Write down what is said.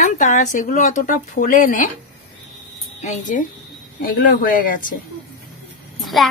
তা সেগুলো অতটা ফোলে নে, এই যে এগুলো হয়ে গেছে।